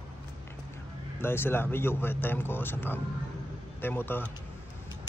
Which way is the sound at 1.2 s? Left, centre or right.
Centre.